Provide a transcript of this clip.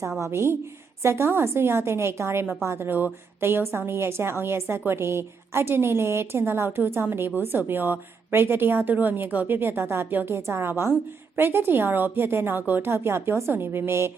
ကြပါပြီ။ဇာတ်ကားကဆုရတဲ့ကားထဲမပါသလိုသရုပ်ဆောင်ရဲ့ရန်အောင်ရဲ့ဇာတ်ကွက်တွေအတင်နေလေထင်သလောက်ထူးခြားမနေဘူးဆိုပြီးတော့ပရိသတ်တရားသူတို့အမြင်ကိုပြပြသားသားပြောခဲ့ကြတာပါ။ပရိသတ်တွေကတော့ဖြစ်တဲ့နောက်ကိုထောက်ပြပြောဆိုနေပေမဲ့။